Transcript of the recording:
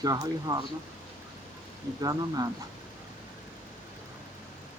Тягає гарно. Йде на мене.